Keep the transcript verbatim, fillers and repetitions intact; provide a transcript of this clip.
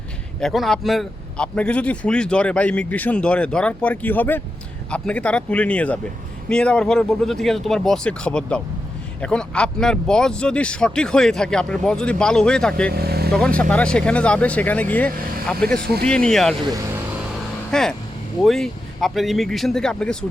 এখন আপনার আপনাকে যদি পুলিশ ধরে বা ইমিগ্রেশন ধরে, ধরার পরে কি হবে? আপনাকে তারা তুলে নিয়ে যাবে। নিয়ে যাওয়ার পরে বলবে যে ঠিক আছে, তোমার বসকে খবর দাও। এখন আপনার বস যদি সঠিক হয়ে থাকে, আপনার বস যদি ভালো হয়ে থাকে, তখন তারা সেখানে যাবে, সেখানে গিয়ে আপনাকে ছুটিয়ে নিয়ে আসবে। হ্যাঁ, ওই আপনার ইমিগ্রেশন থেকে আপনাকে।